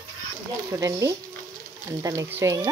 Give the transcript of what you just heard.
చూడండి, అంతా మిక్స్ చేయంగా.